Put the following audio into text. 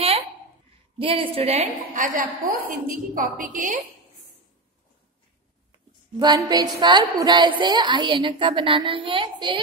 हैं। Dear student, आज आपको हिंदी की कॉपी के 1 पेज पर पूरा ऐसे आई ऐनक का बनाना है। फिर।